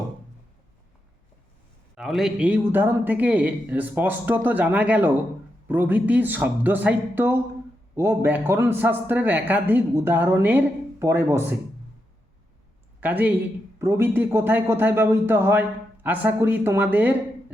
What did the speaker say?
তাহলে এই উদাহরণ থেকে স্পষ্টত জানা গেল প্রভৃতি শব্দ সাহিত্য ও ব্যাকরণশাস্ত্রের একাধিক উদাহরণের পরে বসে। কাজেই প্রভৃতি কোথায় কোথায় ব্যবহৃত হয় আশা করি তোমাদের।